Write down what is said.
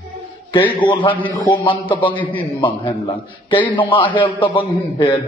Kei gollhang hinkho man tabang in hin mang hen lang, kei nungah hel tabang hin hel